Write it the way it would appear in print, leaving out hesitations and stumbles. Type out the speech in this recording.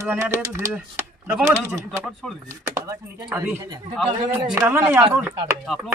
धनिया दे तो दे दे, डब्बा मत दीजिए, डब्बा छोड़ दीजिए, अभी निकालना नहीं आप लोग।